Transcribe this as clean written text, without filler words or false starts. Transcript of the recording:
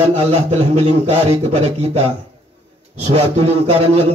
Allah telah melingkari kepada kita suatu lingkaran yang